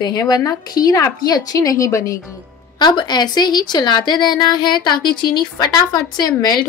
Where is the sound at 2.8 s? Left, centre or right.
Left.